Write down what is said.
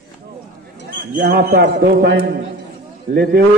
यहाँ पर 2 पॉइंट लेते हुए।